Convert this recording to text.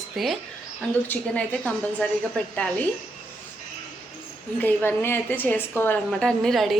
వస్తే అందుకు చికెన్ అయితే కంపల్సరీగా పెట్టాలి. ఇంకా ఇవన్నీ అయితే చేసుకోవాలన్నమాట. అన్నీ రెడీ.